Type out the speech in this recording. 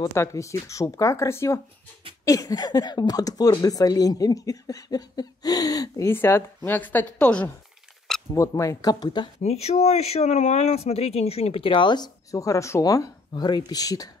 Вот так висит шубка красиво. И ботфорты с оленями висят. У меня, кстати, тоже. Вот мои копыта. Ничего, еще нормально. Смотрите, ничего не потерялось. Все хорошо. Грей пищит.